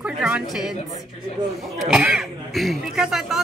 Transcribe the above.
Quadrantids. Because I thought